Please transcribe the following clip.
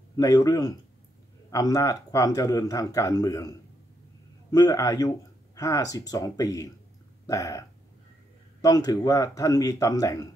ในเรื่อง อำนาจความเจริญทางการเมือง เมื่ออายุ 52 ปี แต่ ต้องถือว่าท่านมีตำแหน่ง